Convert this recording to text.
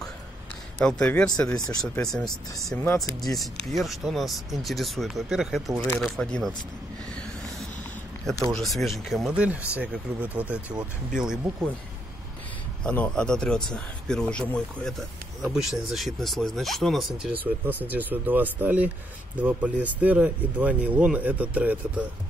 LT-версия 265 70 17 10 PR. Что нас интересует? Во-первых, это уже RF11. Это уже свеженькая модель. Все как любят вот эти вот белые буквы. Оно ототрется в первую же мойку. Это обычный защитный слой. Значит, что нас интересует? Нас интересует два стали, два полиэстера и два нейлона. Это тред. Это